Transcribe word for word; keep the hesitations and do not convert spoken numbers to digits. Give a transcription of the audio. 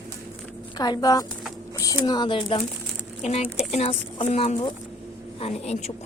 Galiba şunu alırdım. Genellikle en az alınan bu. Yani en çok.